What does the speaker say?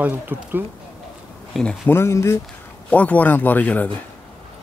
Aytilib turibdi. Yine buning endi oq variantlari keladi.